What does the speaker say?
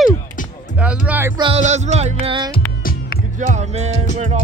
That's right, bro. That's right, man. Good job, man. Wearing all